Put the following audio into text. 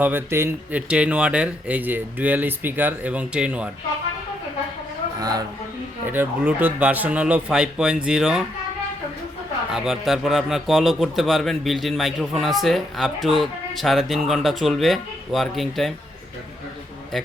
হবে 10 ওয়াটের, এই যে ডুয়েল স্পিকার এবং 10 ওয়াট। আর এটার ব্লুটুথ ভার্সন হলো 5.0। আবার তারপর আপনার কলও করতে পারবেন, built in microphone আছে। আপ টু 3.5 ঘন্টা চলবে ওয়ার্কিং টাইম।